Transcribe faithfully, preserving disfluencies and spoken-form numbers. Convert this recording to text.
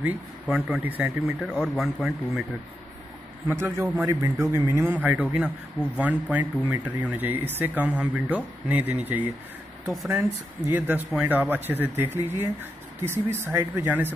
Be one twenty centimetre और one point two metre. मतलब जो हमारी विंडो की मिनिमम हाइट होगी ना, वो one point two metre ही होनी चाहिए, इससे कम हम विंडो नहीं देनी चाहिए। तो फ्रेंड्स, ये दस पॉइंट आप अच्छे से देख लीजिए। किसी भी साइट पे जाने से।